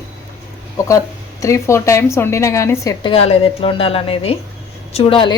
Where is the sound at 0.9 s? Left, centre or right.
Centre.